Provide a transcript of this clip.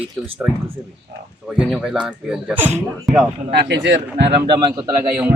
Yung stride ko, sir, eh. So yun yung kailangan ko i-adjust. Ikaw? Sa akin, sir, naramdaman ko talaga yung